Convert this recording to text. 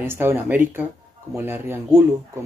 Han estado en América, como Larry Angulo,